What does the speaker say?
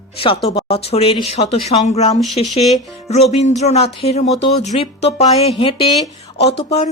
শত বছরের শত সংগ্রাম শেষে রবীন্দ্রনাথের মতো দৃপ্ত পায়ে হেঁটে অতঃপর।